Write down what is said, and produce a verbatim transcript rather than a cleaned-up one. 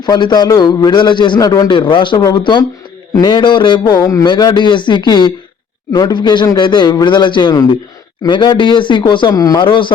ఫలితాలు విడుదల చేసినటువంటి రాష్ట్ర ప్రభుత్వం నేడో రేపో మెగా డిఎస్సికి నోటిఫికేషన్కి అయితే విడుదల చేయనుంది. మెగా డిఎస్సి కోసం మరోసారి.